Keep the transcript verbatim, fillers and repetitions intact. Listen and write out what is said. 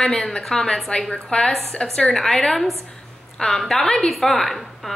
In the comments, like requests of certain items. Um, that might be fun.